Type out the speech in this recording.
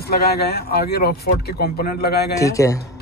लगाए गए हैं, आगे रॉकफोर्ट के कंपोनेंट लगाए गए हैं। ठीक है।